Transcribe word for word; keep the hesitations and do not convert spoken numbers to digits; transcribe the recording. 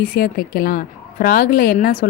ஈஸியாக தைக்கலாம். ஃப்ராகில் என்ன சொல்.